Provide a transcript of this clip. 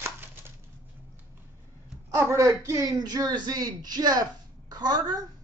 Upper Deck game jersey, Jeff Carter.